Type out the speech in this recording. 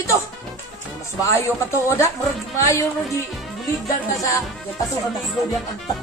Ito. Mas maayo pa to oda, murag maayo no di buligan ka sa atong amigo diyang anta.